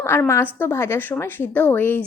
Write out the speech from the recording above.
আর মাছ তো ভাজার সময় সিদ্ধ হয়েই।